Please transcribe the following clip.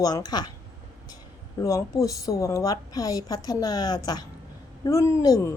วงค่ะ หลวงปู่สวงวัดไพรพัฒนาจ้ะ รุ่นหนึ่ง